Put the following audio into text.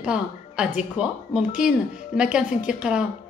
Pas adéquat. ممكن المكان فين كيقرا.